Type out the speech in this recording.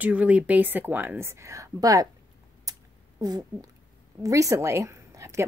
do really basic ones. But recently, I have to get